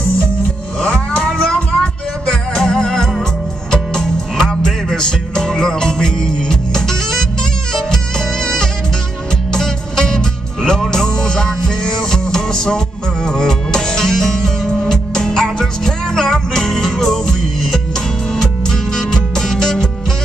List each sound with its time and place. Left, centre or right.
0.7 s music: centre